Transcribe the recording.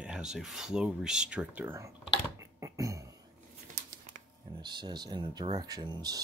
It has a flow restrictor. And it says in the directions,